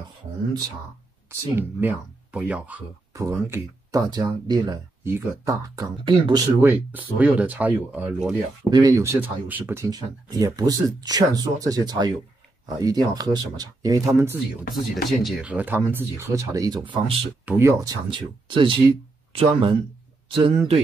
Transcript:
红茶尽量不要喝。普文给大家列了一个大纲，并不是为所有的茶友而罗列，因为有些茶友是不听劝的，也不是劝说这些茶友一定要喝什么茶，因为他们自己有自己的见解和他们自己喝茶的一种方式，不要强求。这期专门针对。